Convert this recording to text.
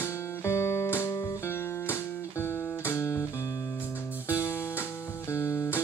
(no speech)